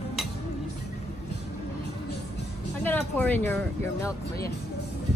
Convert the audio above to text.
I'm gonna pour in your milk for you.